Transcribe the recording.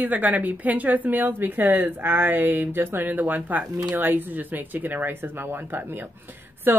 These are going to be Pinterest meals because I'm just learning the one pot meal. I used to just make chicken and rice as my one pot meal. So